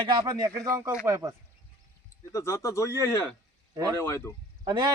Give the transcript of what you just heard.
આપણે નીકળી જવાનું કરવું પડે પછી. એ તો જતો જોઈએ છે. હે? પડે હોય તો. અને.